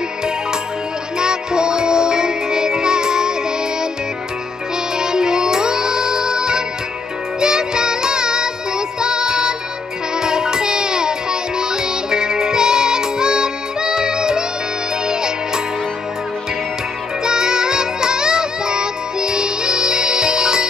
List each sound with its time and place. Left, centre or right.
1.1 s music: right
4.9 s music: right
17.2 s music: right